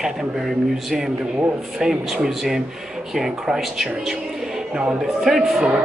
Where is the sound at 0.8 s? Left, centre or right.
Centre.